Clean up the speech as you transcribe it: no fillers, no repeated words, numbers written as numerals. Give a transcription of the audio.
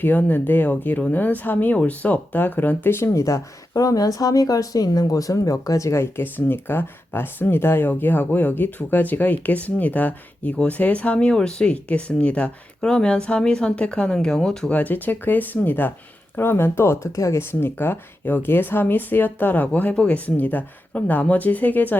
비었는데 여기로는 3이 올 수 없다 그런 뜻입니다. 그러면 3이 갈 수 있는 곳은 몇 가지가 있겠습니까? 맞습니다. 여기하고 여기 두 가지가 있겠습니다. 이곳에 3이 올 수 있겠습니다. 그러면 3이 선택하는 경우 두 가지 체크했습니다. 그러면 또 어떻게 하겠습니까? 여기에 3이 쓰였다라고 해보겠습니다. 그럼 나머지 세 개